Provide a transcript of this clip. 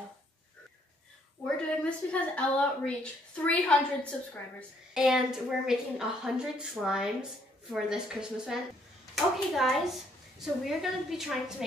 We're doing this because Ella reached 300 subscribers. And we're making 100 slimes for this Christmas event. Okay guys, so we are going to be trying to make